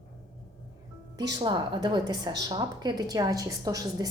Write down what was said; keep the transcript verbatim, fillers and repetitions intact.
Пішла дивитися шапки дитячі сто шістдесят.